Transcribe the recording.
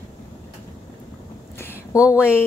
We'll wait.